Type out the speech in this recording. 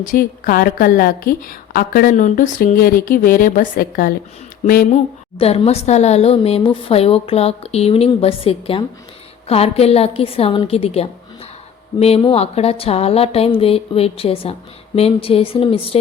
నుంచి కార్కల్లాకి, అక్కడ నుండి శృంగేరికి వేరే బస్ ఎక్కాలి. మేము ధర్మస్థలలో మేము 5 o'clock evening bus ఎక్కాం. కార్కెల్లాకి 7కి దిగాం. మేము అక్కడ చాలా టైం వెయిట్ చేసాం. మేము చేసిన మిస్టేక్.